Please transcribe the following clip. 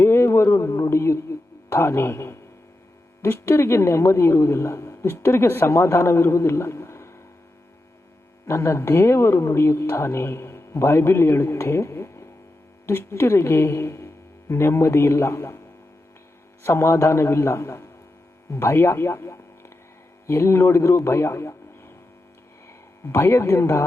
ದೇವರು ನುಡಿಯುತ್ತಾನೆ. ದುಷ್ಟರಿಗೆ ನೆಮ್ಮದಿ ಇರುವುದಿಲ್ಲ, ದುಷ್ಟರಿಗೆ ಸಮಾಧಾನವಿರುವುದಿಲ್ಲ. ನನ್ನ ದೇವರು ನುಡಿಯುತ್ತಾನೆ. ಬೈಬಲ್ ಹೇಳುತ್ತೆ, ದುಷ್ಟರಿಗೆ ನೆಮ್ಮದಿ ಇಲ್ಲ, ಸಮಾಧಾನವಿಲ್ಲ, ಭಯ. ಎಲ್ಲಿ ನೋಡಿದರೂ ಭಯ. ಭಯದಿಂದ.